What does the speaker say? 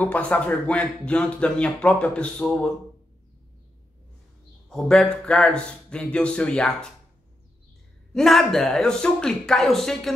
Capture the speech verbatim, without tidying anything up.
Vou passar vergonha diante da minha própria pessoa. Roberto Carlos vendeu seu iate. Nada. Eu, se eu clicar, eu sei que